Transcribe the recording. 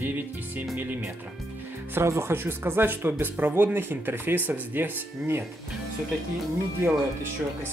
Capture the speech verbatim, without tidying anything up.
девять и семь миллиметра. Сразу хочу сказать, что беспроводных интерфейсов здесь нет. Все-таки не делает еще.